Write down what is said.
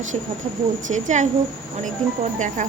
সে কথা বলছে। যাই হোক, অনেকদিন পর দেখা।